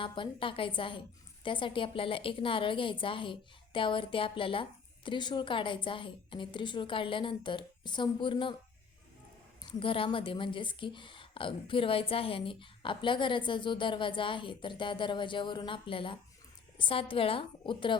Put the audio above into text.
आपण टाकायचा आहे. त्यासाठी आपल्याला एक नारळ घ्यायचा आहे, त्यावरती आपल्याला त्रिशूळ काढायचा आहे आणि त्रिशूळ काढल्यानंतर संपूर्ण घरामध्ये म्हणजेच की फिरवायचं आहे आणि आपल्या घराचा जो दरवाजा आहे तर त्या दरवाजावरून आपल्याला 7 वेळा उतरवायचं.